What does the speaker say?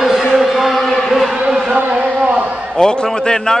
Auckland with their no